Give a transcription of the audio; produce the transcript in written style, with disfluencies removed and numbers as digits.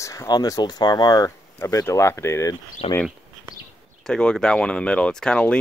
On this old farm are a bit dilapidated. I mean, take a look at that one in the middle. It's kind of